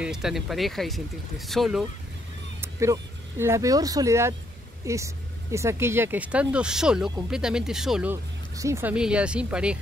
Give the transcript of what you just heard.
Estar en pareja y sentirte solo. Pero la peor soledad es aquella que estando solo, completamente solo, sin familia, sin pareja,